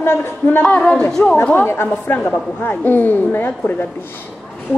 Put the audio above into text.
Araryoha. Nabonye amafaranga baguhaye unayakorera budget.